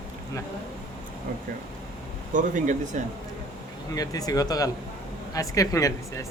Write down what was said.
না। ওকে, কবে ফিঙ্গার দিছেন? ফিঙ্গার দিছি গতকাল, আজকে ফিঙ্গার দিছি।